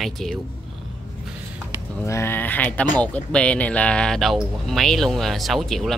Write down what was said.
2 triệu. Còn 281 XB này là đầu máy luôn là 6 triệu.